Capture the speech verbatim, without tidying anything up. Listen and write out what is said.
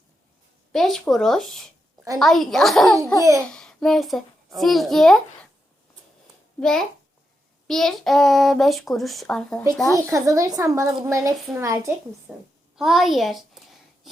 beş kuruş. Ay Silgi. Neyse. Silgi. Ve Bir e, beş kuruş arkadaşlar. Peki kazanırsan bana bunların hepsini verecek misin? Hayır.